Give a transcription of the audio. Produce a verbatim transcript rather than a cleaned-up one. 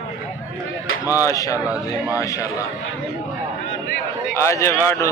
माशाअल्लाह जी माशाअल्लाह। अज वाडू।